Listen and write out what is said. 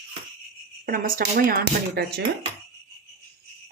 இப்போ நம்ம ஸ்டவ்வையும் ஆன் பண்ணிட்டாச்சு.